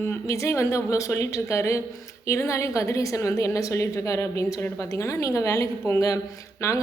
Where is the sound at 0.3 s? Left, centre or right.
Left.